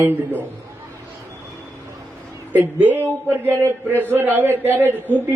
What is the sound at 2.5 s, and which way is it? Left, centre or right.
Speech, right.